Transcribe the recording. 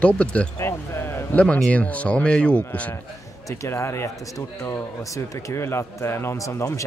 Dobde lea maŋin sámi jugusin. Tycker det här är jättestort och superkul att någon som de